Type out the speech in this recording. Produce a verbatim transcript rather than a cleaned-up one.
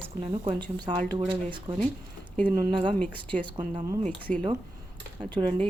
వేసుకున్నాను. కొంచెం సాల్ట్ కూడా వేసుకొని ఇది నున్నగా మిక్స్ చేసుకుందాము మిక్సీలో. చూడండి.